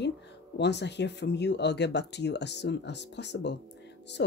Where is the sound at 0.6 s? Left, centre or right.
Left.